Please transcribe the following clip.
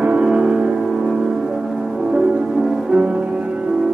(no speech)